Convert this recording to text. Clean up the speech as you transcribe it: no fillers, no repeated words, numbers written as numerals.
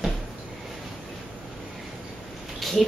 Keep